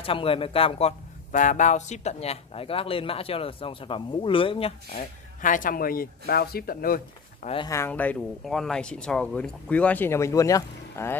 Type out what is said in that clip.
210k một con và bao ship tận nhà. Đấy, các bác lên mã cho là dòng sản phẩm mũ lưới nhá. Đấy, 210.000 bao ship tận nơi. Đấy, hàng đầy đủ ngon lành xịn sò gửi đến quý các anh chị nhà mình luôn nhá. Đấy.